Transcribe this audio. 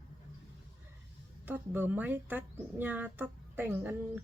ตัดเบอร์ไม้ ตัดหญ้า ตัดแต่งอัน